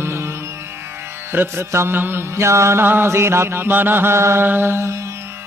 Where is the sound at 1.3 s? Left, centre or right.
Right.